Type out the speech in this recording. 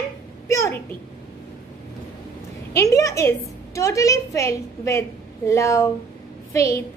Purity. India is totally filled with love, faith.